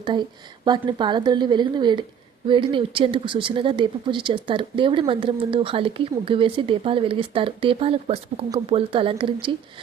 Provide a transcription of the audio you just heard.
వాటిని పాలద్రోలి వెలుగుని వేడిని ఇచ్చేందుకు సూచనగా దీపపూజ చేస్తారు. దేవుడి మందిరం ముందు హలికి ముగ్గు వేసి దీపాలు వెలిగిస్తారు. దీపాలకు పసుపు కుంకుమ పూలతో అలంకరించి